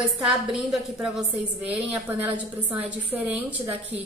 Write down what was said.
Vou estar abrindo aqui pra vocês verem, a panela de pressão é diferente daqui.